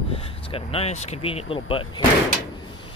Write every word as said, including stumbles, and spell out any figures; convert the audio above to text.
It's got a nice, convenient little button here.